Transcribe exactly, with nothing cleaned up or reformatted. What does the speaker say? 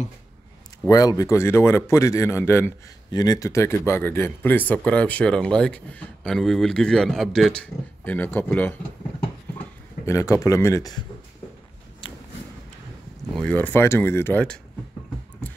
Well, because you don't want to put it in and then you need to take it back again. Please subscribe, share and like, and we will give you an update in a couple of in a couple of minutes. Oh, you are fighting with it, right?